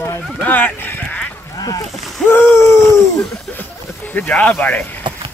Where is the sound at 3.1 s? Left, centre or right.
Left.